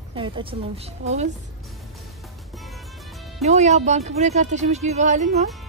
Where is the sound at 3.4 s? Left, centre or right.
Right.